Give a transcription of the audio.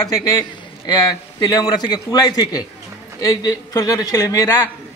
থেকে, তেলিয়ামুড়া থেকে, কুলাই থেকে এই যে ছোটো ছোটো ছেলে মেয়েরা।